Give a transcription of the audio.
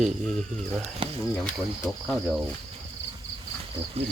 มา อย่างฝนตกเข้าเดียว ตกลิ้น